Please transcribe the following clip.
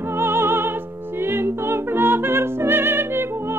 Siento un placer sin igual.